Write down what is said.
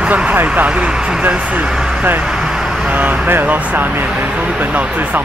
不算太大，这个清真寺在北海道下面，等于说是本岛最上。